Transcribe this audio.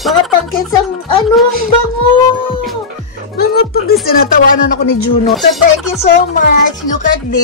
Mga pangkits, ang ano, ang bango! Mga pangkits, tinatawanan ako ni Juno. So, thank you so much. Look at this.